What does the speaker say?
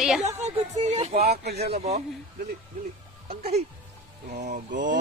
Siya. Pakakol siya ba? Dali, dali. Angkay. Oh, go.